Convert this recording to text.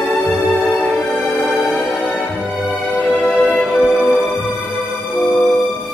(no speech)